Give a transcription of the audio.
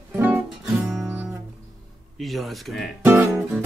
いいじゃないですか。ね。